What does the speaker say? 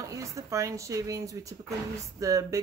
Don't use the fine shavings. We typically use the big